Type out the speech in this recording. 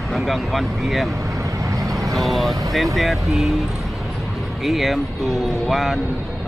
Hanggang 1 PM. So 10:30 AM to 1.